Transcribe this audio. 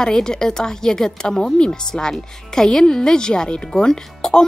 ያሬድ እጣ የገጠመውም ይመስላል። ከይል ልጅ ያሬድ ጎን ቆሞ።